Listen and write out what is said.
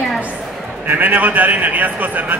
Hemen egotearen egiazko zergatia.